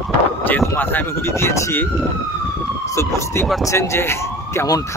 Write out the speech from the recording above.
যেহেতু মাথায় আমি হুডি দিয়েছি, তো বুঝতেই পারছেন যে কেমন।